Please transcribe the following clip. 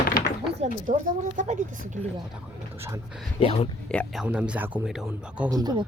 বুঝলাম না, দরজা মরজা চাপাই দিতেছো কি লিগা? কথা কয় না তো শান। এখন আমি যা কম এটা শুনবা, কখন? কি?